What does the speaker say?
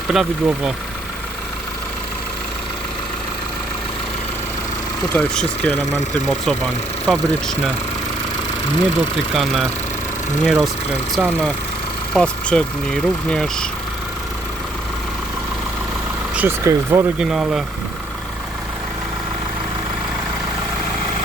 Prawidłowo. Tutaj wszystkie elementy mocowań fabryczne, niedotykane, nierozkręcane. Pas przedni również. Wszystko jest w oryginale.